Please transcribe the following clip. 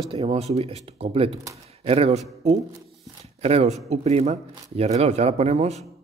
Y vamos a subir esto completo. R2U, R2U' y R2. Y ahora ponemos.